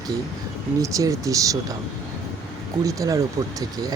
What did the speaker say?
নিচের দৃশ্যটা 20 তলার ওপর থেকে।